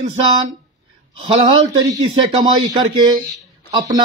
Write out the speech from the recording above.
इंसान हलाल तरीके से कमाई करके अपना।